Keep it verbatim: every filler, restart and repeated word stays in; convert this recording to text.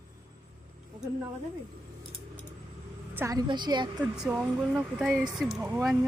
ওখানে নামা যাবে? চারিপাশে এত জঙ্গল না, কোথায় এসেছি ভগবান।